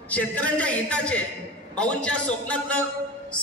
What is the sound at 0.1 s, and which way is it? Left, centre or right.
A man's voice, centre.